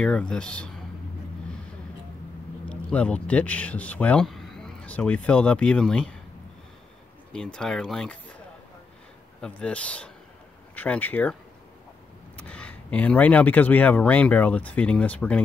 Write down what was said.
Here of this level ditch, the swale. So we filled up evenly the entire length of this trench here. And right now, because we have a rain barrel that's feeding this, we're going to